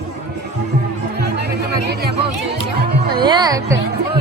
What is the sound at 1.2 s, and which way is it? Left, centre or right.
Music, right.